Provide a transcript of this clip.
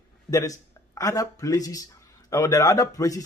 There is other places, or there are other places.